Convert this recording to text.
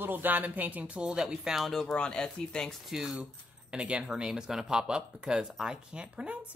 Little diamond painting tool that we found over on Etsy, thanks to, and again, her name is going to pop up because I can't pronounce